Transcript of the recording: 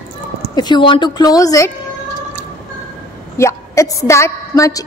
If you want to close it, yeah, it's that much